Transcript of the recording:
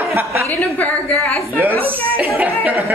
Eating a burger. I said, okay.